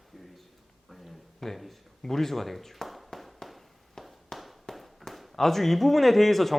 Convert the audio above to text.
유리수 아니 네. 무리수. 무리수가 되겠죠. 아주 이 부분에 대해서.